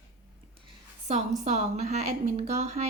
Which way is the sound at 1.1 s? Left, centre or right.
Right.